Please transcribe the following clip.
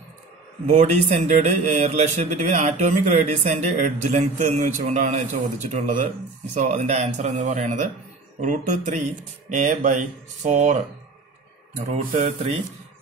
Body centred relation between atomic radius and edge length എന്ന് വെച്ചുകൊണ്ടാണ് ചോദിച്ചിട്ടുള്ളത്. So അതിന്റെ ആൻസർ എന്ന് പറയുന്നത് √3 a by 4, √3.